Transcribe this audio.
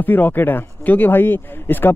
काफ़ी रॉकेट है, क्योंकि भाई इसका।